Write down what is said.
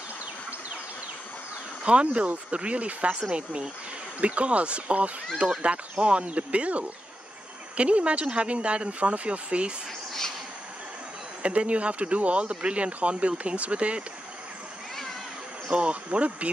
Hornbills really fascinate me because of that horned bill. Can you imagine having that in front of your face? And then you have to do all the brilliant hornbill things with it. Oh, what a